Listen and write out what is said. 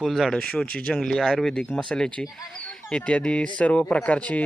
फुलझाडं, शोची, जंगली, आयुर्वेदिक, मसाल्याची इत्यादी सर्व प्रकारची.